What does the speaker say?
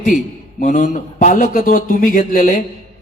म्हणून पालकत्व तुम्ही घेतलेले.